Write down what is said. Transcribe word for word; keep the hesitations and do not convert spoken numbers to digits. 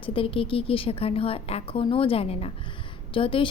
বাচ্চাদেরকে কী কী শেখানো হয় এখনও জানে না। যতই।